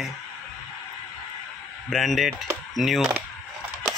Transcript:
Branded new.